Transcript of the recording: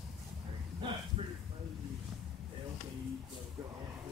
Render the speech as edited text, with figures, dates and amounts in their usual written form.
Pretty crazy. They also use.